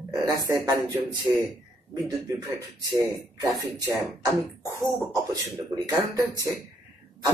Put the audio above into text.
রাস্তায় পানি জমছে, বিদ্যুৎ বিভ্রাট হচ্ছে, ট্রাফিক জ্যাম, আমি খুব অপছন্দ করি। কারণটা হচ্ছে